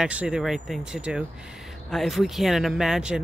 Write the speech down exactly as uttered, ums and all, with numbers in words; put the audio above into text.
Actually the right thing to do. Uh, if we can't imagine.